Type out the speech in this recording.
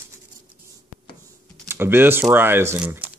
Abyss Rising.